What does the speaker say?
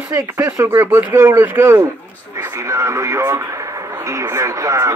Sick pistol grip. Let's go, let's go. 69 New York, evening time.